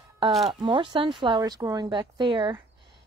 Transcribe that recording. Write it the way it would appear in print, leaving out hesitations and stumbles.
More sunflowers growing back there.